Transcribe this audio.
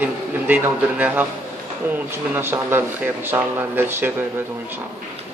المدينة ودرناها، ونتمنى ان شاء الله الخير ان شاء الله لهاد الشباب هادو ان شاء الله.